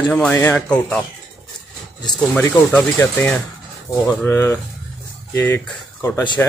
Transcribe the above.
आज हम आए हैं कहूटा, जिसको मरी कहूटा भी कहते हैं, और ये एक कहूटा शहर।